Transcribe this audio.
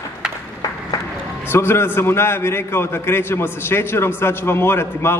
S obzirom da sam u najavi rekao da krećemo sa šećerom, sad ću vam morati malo